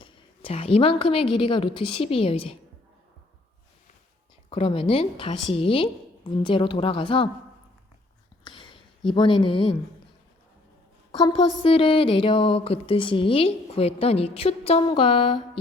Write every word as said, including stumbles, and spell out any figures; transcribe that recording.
자, 이만큼의 길이가 루트 십이에요, 이제. 그러면은 다시 문제로 돌아가서 이번에는 컴퍼스를 내려 긋듯이 구했던 이 Q점과.